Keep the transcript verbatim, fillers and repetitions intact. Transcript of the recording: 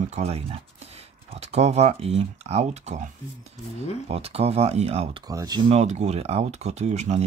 Kolejne. Podkowa i autko. Mhm. Podkowa i autko. Lecimy od góry. Autko tu już na nie.